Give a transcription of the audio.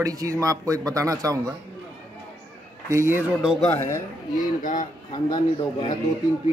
बड़ी चीज़ मैं आपको एक बताना चाहूँगा कि ये जो डोगा है ये इनका खानदानी डोगा है, 2-3 पीढ़ी।